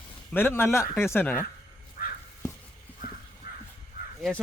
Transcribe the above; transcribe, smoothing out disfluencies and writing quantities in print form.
എന്തായാലും നല്ല ടേസ്റ്റ് തന്നെയാണ്.